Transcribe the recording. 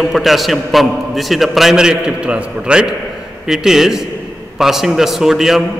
Potassium pump. This is the primary active transport, right? It is passing the sodium.